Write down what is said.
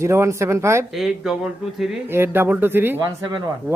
0175 8223 8223 171।